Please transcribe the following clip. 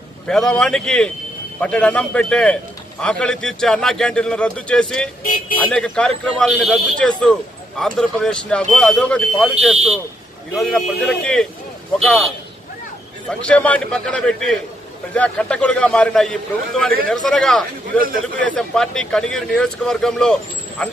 పేదవానికి పట్టెడన్నం పెట్టే ఆకలి తీర్చే అన్నా క్యాంటీన్లను రద్దు చేసి అనేక కార్యక్రమాలను రద్దు చేస్తూ ఆంధ్రప్రదేశ్ ని అధోగతి పాలు చేస్తూ ఈ రోజున ప్రజలకి ఒక సంక్షేమాన్ని పక్కన పెట్టి ప్రజా కంటకులుగా మారిన ఈ ప్రభుత్వానికి నిరసనగా ఈరోజు తెలుగుదేశం పార్టీ కనిగిరి నియోజకవర్గంలో.